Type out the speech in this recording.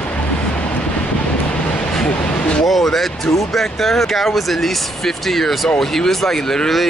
Whoa, that dude back there, that guy was at least 50 years old. He was like literally